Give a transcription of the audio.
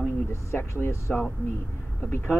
You to sexually assault me. But because